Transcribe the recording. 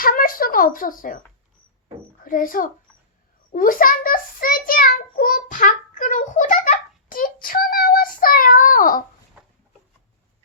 참을 수가 없었어요. 그래서 우산도 쓰지 않고 밖으로 호다닥 뛰쳐나왔어요.